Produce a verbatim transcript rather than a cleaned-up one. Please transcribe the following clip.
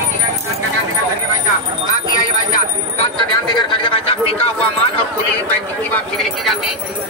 बात का ध्यान देकर खरीदे भाई साहब, बात का ध्यान देकर खरीदे भाई साहब, बिका हुआ माल और खुली हुई पैकिंग की वापसी नहीं की जाती।